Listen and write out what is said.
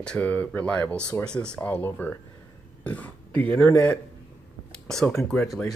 To reliable sources all over the internet. So congratulations.